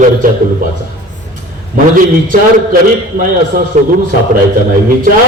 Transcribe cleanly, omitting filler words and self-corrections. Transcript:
घरच्या कुलपाचा. म्हणजे विचार करीत नाही असा शोधून सापडायचा नाही. विचार.